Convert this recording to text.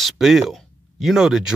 Spill. You know the